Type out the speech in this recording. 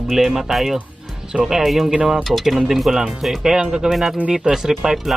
Problema tayo. So kaya yung ginawa ko, kinondim ko lang. So kaya ang gagawin natin dito is repipe lang.